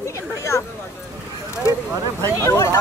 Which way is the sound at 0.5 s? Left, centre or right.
Left.